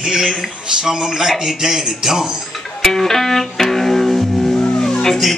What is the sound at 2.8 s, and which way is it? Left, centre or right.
Music, centre.